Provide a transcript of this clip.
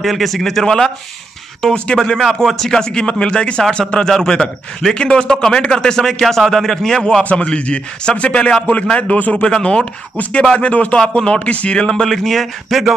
पटेल के सिग्नेचर वाला, तो उसके बदले में आपको अच्छी खासी कीमत मिल जाएगी 60-70 हजार रुपए तक। लेकिन दोस्तों कमेंट करते समय क्या सावधानी रखनी है वो आप समझ लीजिए। सबसे पहले आपको लिखना है 200 रुपए का नोट, उसके बाद में दोस्तों आपको नोट की सीरियल नंबर लिखनी है, फिर।